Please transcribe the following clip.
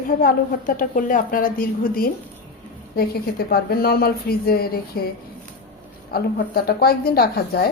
এভাবে আলু ভর্তাটা করলে আপনারা দীর্ঘদিন রেখে খেতে পারবেন। নর্মাল ফ্রিজে রেখে আলু ভর্তাটা কয়েকদিন রাখা যায়।